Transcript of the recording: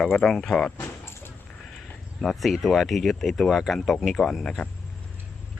เราก็ต้องถอด น็อต4ตัวที่ยึดไอตัวกันตกนี้ก่อนนะครับ